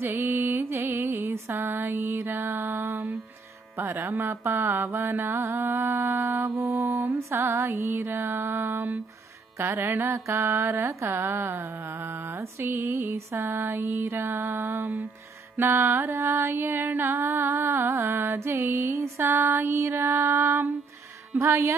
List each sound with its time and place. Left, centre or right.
0.0 s music: right
0.8 s mantra: right
2.7 s female singing: right
3.7 s music: right
8.5 s music: right
9.6 s music: right
9.8 s music: right
15.5 s music: right
16.1 s music: right